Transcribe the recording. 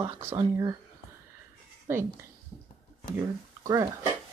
Blocks on your thing, your graph.